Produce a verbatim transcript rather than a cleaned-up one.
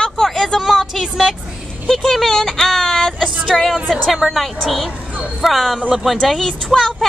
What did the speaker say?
Alcor is a Maltese mix. He came in as a stray on September nineteenth from La Puente. He's twelve pounds.